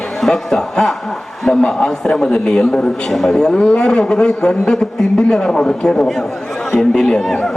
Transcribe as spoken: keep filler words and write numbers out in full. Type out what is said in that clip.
ಭಕ್ತ, ಹಾ. ನಮ್ಮ ಆಶ್ರಮದಲ್ಲಿ ಎಲ್ಲರೂ ಕ್ಷೇಮವೇ? ಎಲ್ಲರೂ ಒಬ್ಬರೇ ಗಂಡಕ್ಕೆ ತಿಂಡಿಲಿ ಅದಾರ ನೋಡ್ರಿ, ಕೇಳ್ರಿ. ತಿಂಡಿಲಿ ಅದ.